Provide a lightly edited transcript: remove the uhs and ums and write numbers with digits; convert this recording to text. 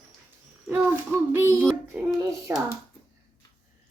Look, be.